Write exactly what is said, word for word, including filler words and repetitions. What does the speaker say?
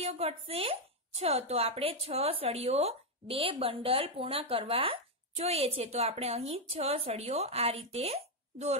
ઘટશે? છ. તો આપણે છ સળીઓ બે બંડલ પૂર્ણ કરવા જોઈએ છે. તો આપણે અહીં છ સળીઓ આ રીતે દોર.